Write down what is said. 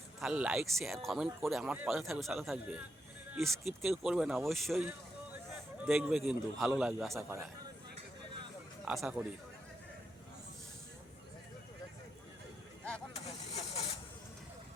তাহলে like, share, comment করে আমার পাশে থাকবে, সাথে থাকবে। স্কিপ কেউ করবে না, অবশ্যই দেখবে, কিন্তু ভালো লাগবে আশা করা, আশা করি।